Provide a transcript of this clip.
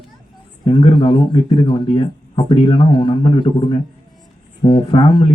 எங்கே இருந்தாலும் நிறுத்திடுங்க வண்டியை. அப்படி இல்லைன்னா உன் நண்பன்கிட்ட கொடுங்க. உன் ஃபேமிலி.